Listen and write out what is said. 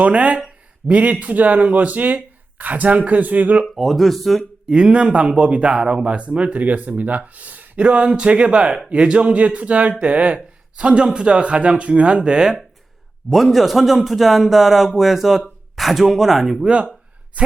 전에 미리 투자하는 것이 가장 큰 수익을 얻을 수 있는 방법이다 라고 말씀을 드리겠습니다. 이런 재개발 예정지에 투자할 때 선점 투자가 가장 중요한데, 먼저 선점 투자한다라고 해서 다 좋은 건 아니고요.